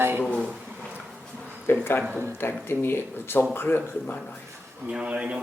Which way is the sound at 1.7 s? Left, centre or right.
Left.